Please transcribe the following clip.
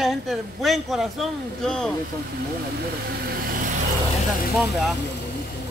Gente de buen corazón, yo. En San Simón, ahí me recibí. En San Simón, ¿verdad? Sí, bonito.